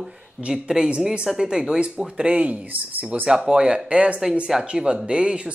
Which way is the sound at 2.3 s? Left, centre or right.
Right.